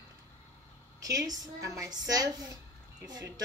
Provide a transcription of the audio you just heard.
Kids and myself. If you